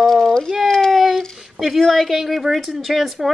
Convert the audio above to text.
Yay! If you like Angry Birds and Transformers,